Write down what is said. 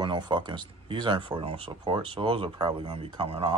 No fucking, these aren't for no support, so those are probably going to be coming off.